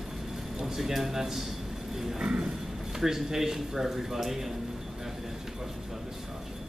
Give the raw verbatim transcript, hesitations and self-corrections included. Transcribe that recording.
Once again, that's the uh, presentation for everybody, and I'm happy to answer questions about this project.